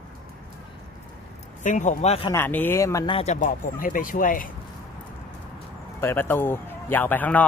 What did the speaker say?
ซึ่งผมว่าขณะนี้มันน่าจะบอกผมให้ไปช่วย เปิดประตูยาวไปข้างนอก